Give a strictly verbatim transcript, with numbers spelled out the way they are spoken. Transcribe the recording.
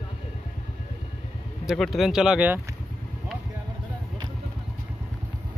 देखो ट्रेन चला गया।